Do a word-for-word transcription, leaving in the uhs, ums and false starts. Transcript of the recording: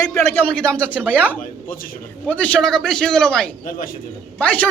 এই পেয়ারটা কেমন কি দাম চাচ্ছেন ভাইয়া? ভাই পঁচিশশো টাকা। পঁচিশশো টাকা বেশি হয়ে গেল ভাই। দেন বাইশশো দিয়ে দেন। বাইশশো।